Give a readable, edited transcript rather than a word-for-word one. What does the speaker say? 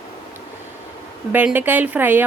బెండకాయలు ఫ్రై.